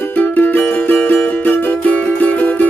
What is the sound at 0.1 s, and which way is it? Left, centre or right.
Music, left.